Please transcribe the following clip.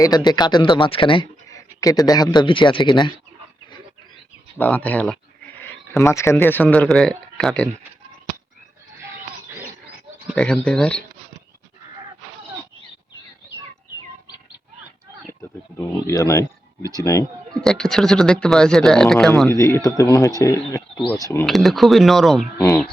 এটা দিয়ে কাটেন তো, মাঝখানে কেটে দেখান তো বিচি আছে কিনা। বাবা দেখা গেল, মাঝখান দিয়ে সুন্দর করে কাটেন, দেখেন তো এবার। এটাতে কোনো ইয়া নাই, বিচি নাই। এটা একটা ছোট ছোট দেখতে পাওয়া যাচ্ছে, এটা কেমন? এটাতে মনে হচ্ছে একটু আছে মনে হয়। কিন্তু খুবই নরম।